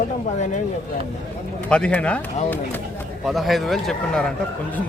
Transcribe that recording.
15,000 చెప్పాను. 15? అవునండి. 15,000 చెప్పినారంట. కొంచెం.